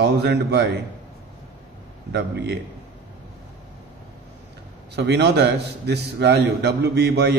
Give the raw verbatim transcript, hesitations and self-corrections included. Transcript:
thousand by W A. So we know that this value W B by